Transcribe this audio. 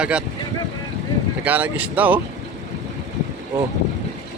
Dagat. Nagkanag isda oh. Oh.